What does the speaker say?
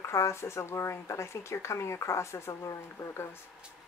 Across as alluring, but I think you're coming across as alluring, Virgos.